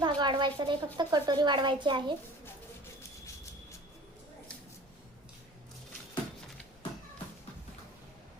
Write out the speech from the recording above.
भाग वाढवायचा नाही, फक्त कटोरी वाढवायची आहे.